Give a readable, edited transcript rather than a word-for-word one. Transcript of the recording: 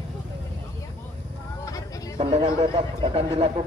Tendangan bebas akan dilakukan.